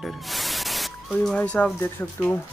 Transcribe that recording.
अभी भाई साहब देख सकते हो।